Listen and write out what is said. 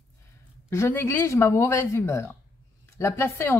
Je néglige ma mauvaise humeur. La placer en